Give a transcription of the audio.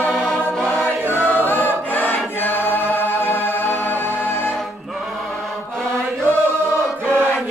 Напою коня, напою коня.